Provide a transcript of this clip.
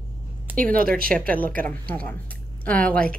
Even though they're chipped, I look at them. Hold on. Like